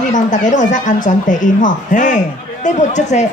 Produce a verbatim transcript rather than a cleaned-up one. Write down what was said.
希望大家拢会使安全第一吼。嘿，礼物足济。